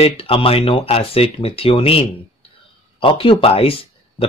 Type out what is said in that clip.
Amino acid methionine occupies the